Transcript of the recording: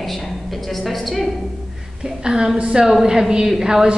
But just those two. Okay, so how has